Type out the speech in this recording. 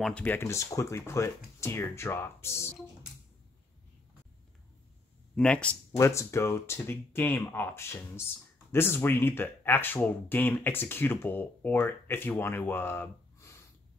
Want to be, I can just quickly put Deerdrops. Next, let's go to the game options. This is where you need the actual game executable, or if you want to